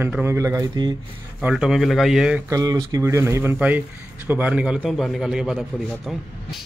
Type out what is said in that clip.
Centre में भी लगाई थी, ऑल्टो में भी लगाई है। कल उसकी वीडियो नहीं बन पाई। इसको बाहर निकालता हूँ, बाहर निकालने के बाद आपको दिखाता हूँ।